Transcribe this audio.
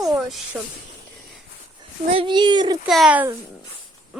Що? Не вірте.